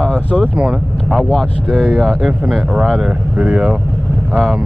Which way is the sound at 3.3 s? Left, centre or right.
Centre.